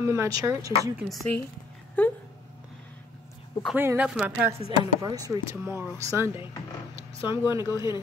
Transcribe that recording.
I'm in my church, as you can see. We're cleaning up for my pastor's anniversary tomorrow, Sunday. So I'm going to go ahead and